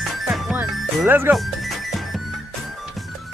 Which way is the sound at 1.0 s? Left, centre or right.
Right.